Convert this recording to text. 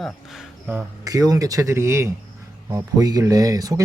귀여운 개체들이 보이길래 소개.